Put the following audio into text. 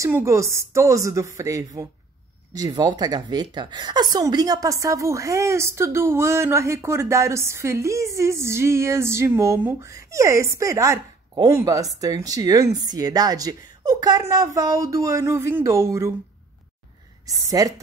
Gostoso do frevo. De volta à gaveta, a Sombrinha passava o resto do ano a recordar os felizes dias de Momo e a esperar, com bastante ansiedade, o carnaval do ano vindouro. Certa